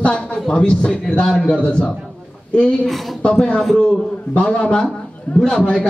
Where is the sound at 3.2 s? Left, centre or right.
Left.